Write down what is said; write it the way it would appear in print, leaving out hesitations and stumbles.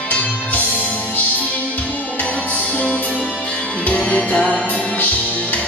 真心付出袂当时。